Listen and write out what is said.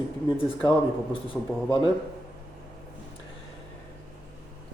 Między skałami po prostu są pochowane.